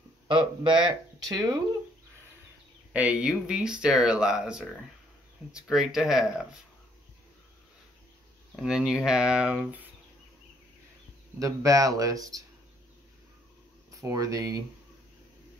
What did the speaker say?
Up back to a UV sterilizer. It's great to have. And then you have the ballast for the